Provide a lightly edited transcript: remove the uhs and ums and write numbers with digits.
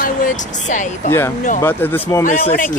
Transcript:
I would say, but I'm not. But at this moment, I don't want to